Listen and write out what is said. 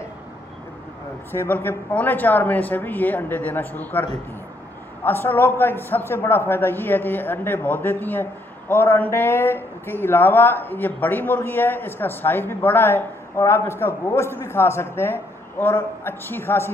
से बल्कि 3.75 महीने से भी ये अंडे देना शुरू कर देती हैं। ऑस्ट्रालॉर्प का एक सबसे बड़ा फ़ायदा ये है कि ये अंडे बहुत देती हैं और अंडे के अलावा ये बड़ी मुर्गी है, इसका साइज़ भी बड़ा है और आप इसका गोश्त भी खा सकते हैं और अच्छी खासी।